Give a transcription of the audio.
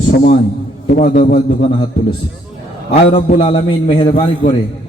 সময় তোমার দরবারে দোকান হাত তুলেছে। আয় রব্বুল আলামিন, মেহেরবানি করে।